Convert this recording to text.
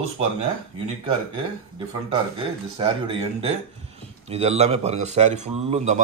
Blouse பாருங்க, யூனிக்காக இருக்குது, டிஃப்ரெண்ட்டாக இருக்குது. இது சாரியோட எண்டு. இது எல்லாமே பாருங்கள், சாரி ஃபுல்லும் இந்த மாதிரி.